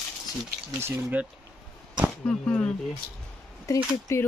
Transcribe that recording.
See, this you will get one variety. 350.